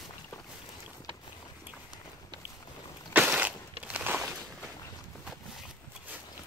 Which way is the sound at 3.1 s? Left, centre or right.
Centre.